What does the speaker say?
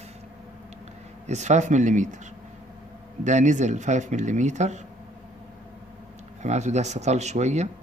Is 5 ملم. ده نزل 5 ملم، فمعناته ده استطال شوية.